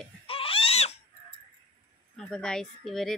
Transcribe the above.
അപ്പോൾ ഗൈസ്, ഇവർ.